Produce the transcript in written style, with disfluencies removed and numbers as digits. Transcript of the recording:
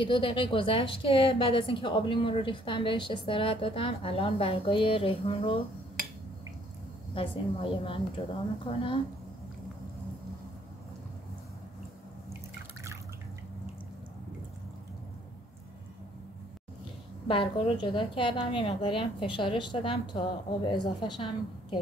2 دقیقه گذشت که بعد از اینکه آب لیمو رو ریختم بهش استراحت دادم. الان برگای ریحون رو از این مایع من جدا می‌کنم. برگا رو جدا کردم، یه مقداری هم فشارش دادم تا آب اضافه‌ش هم.